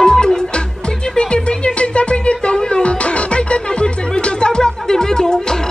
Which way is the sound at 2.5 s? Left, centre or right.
Centre.